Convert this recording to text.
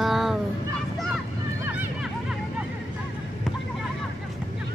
Wow.